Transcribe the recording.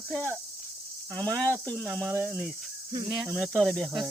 আমার তুই আমার নিস, আমি তোরে বিয়ে।